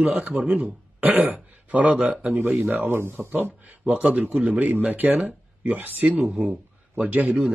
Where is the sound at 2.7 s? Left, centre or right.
Right.